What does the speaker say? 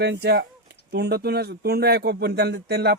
त्यांच्या तोंडातूनच तोंड ऐकू आपण त्यांना.